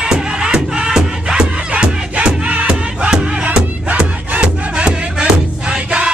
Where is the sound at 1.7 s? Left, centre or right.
Right.